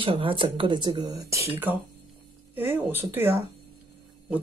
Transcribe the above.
响他整个的这个提高。哎，我说对啊。我。